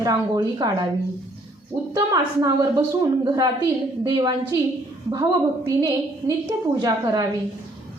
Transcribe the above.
रांगोळी काढावी. उत्तम आसनावर बसून घरातील देवांची भावभक्तीने नित्यपूजा करावी.